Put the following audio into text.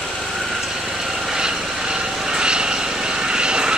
(no speech)